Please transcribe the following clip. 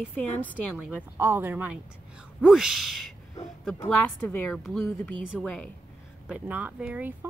Fanned Stanley with all their might. Whoosh! The blast of air blew the bees away, but not very far.